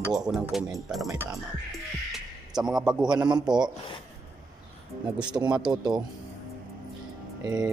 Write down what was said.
Po ako ng comment para may tama. Sa mga baguhan naman po na gustong matuto, eh,